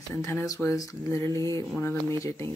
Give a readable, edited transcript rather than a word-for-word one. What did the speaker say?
And tennis was literally one of the major things.